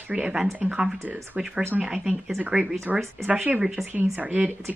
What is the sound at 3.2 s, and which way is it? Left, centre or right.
Speech, right.